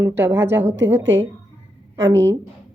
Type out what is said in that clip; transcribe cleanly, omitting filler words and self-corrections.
আলুটা ভাজা হতে হতে আমি